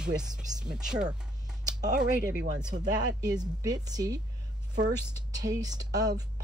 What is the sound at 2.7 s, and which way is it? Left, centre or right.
Speech, centre.